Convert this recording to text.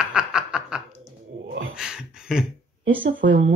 Eso fue un.